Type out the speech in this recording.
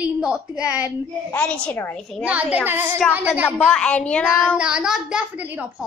Not edited or anything. No, stopping the button, you know? No, not definitely not.